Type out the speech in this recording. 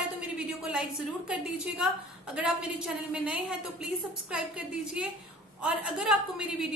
तो मेरी वीडियो को लाइक जरूर कर दीजिएगा। अगर आप मेरे चैनल में नए हैं तो प्लीज सब्सक्राइब कर दीजिए और अगर आपको मेरी वीडियो